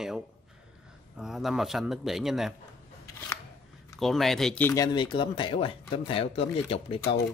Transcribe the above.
Hiệu. Đó, nó màu xanh nước biển nha anh em. Cuộn này thì chuyên gia đi tấm thẻo rồi, tấm thẻo, tấm dây trục để câu.